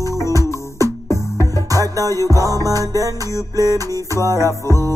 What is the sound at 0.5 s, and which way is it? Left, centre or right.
Music, left.